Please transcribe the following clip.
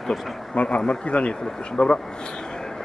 Markiza nie jest elektryczna, dobra.